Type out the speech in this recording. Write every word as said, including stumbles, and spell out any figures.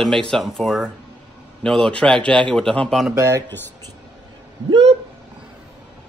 Make something for her. You know, a little track jacket with the hump on the back. Just, just bloop.